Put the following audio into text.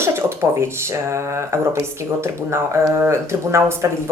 Odpowiedź Europejskiego Trybunału Sprawiedliwości.